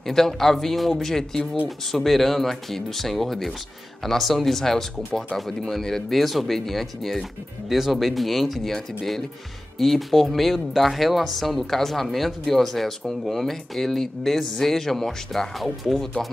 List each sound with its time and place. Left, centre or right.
0.0 s speech: centre